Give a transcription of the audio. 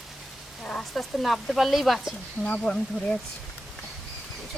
আস্তে আস্তে নামতে পারলেই বাঁচি। না, আমি ধরে আছি।